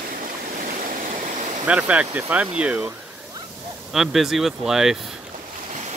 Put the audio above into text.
Matter of fact, if I'm you, I'm busy with life.